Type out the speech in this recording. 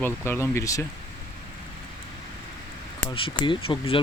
Balıklardan birisi. Karşı kıyı çok güzel.